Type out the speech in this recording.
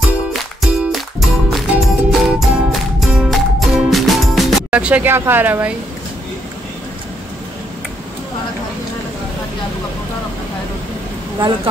लक्ष्य क्या खा रहा है भाई?